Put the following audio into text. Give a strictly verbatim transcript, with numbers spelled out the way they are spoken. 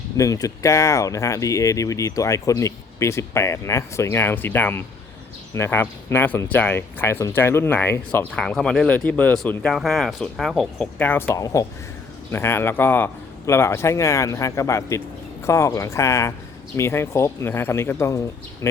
หนึ่งจุดเก้า นะฮะ ดี เอ ดี วี ดี ตัว Iconic ปี สิบแปด นะ สวยงามสีดำ นะครับ น่าสนใจ ใครสนใจรุ่นไหนสอบถามเข้ามาได้เลยที่เบอร์ ศูนย์ เก้า ห้า ศูนย์ ห้า หก หก เก้า สอง หก นะฮะ แล้วก็กระบะใช้งานนะฮะ กระบะติดคอกหลังคา มีให้ครบนะฮะ คันนี้ก็ต้อง